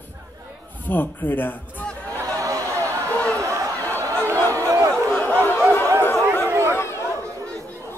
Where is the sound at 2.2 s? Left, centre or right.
Right.